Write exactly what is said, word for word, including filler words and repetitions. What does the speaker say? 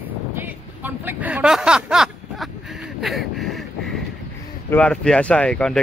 Iki konflik. Luar biasa ya kondek.